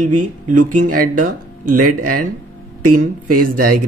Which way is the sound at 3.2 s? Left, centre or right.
Right.